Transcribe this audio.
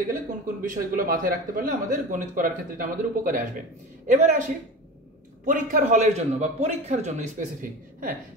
গেলে কোন কোন বিষয়গুলো মাথায় রাখতে পারলে আমাদের গণিত করার ক্ষেত্রে এটা আমাদের উপকারে আসবে। এবারে আসি পরীক্ষার হলের জন্য বা পরীক্ষার জন্য স্পেসিফিক। হ্যাঁ।